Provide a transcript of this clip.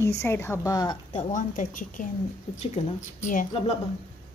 Inside haba, that one, the chicken. The chicken 啊？ Yeah. 粒粒啊。